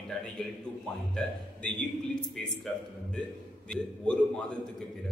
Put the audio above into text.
L2 பாயிண்ட்டை இந்த Euclid space craft வந்து ஒரு மாதத்துக்கு பிறகு.